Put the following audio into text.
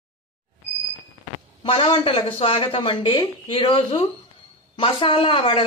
మన వంటలకు స్వాగతం అండి. ఈరోజు మసాలా వడలు.